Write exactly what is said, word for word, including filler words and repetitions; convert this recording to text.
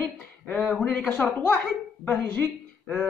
هنالك شرط واحد باه يجي.